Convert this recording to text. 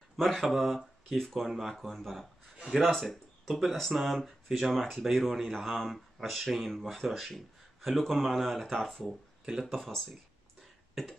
مرحبا، كيفكن؟ معكم براء. دراسة طب الأسنان في جامعة البيروني لعام 2021، خلوكم معنا لتعرفوا كل التفاصيل.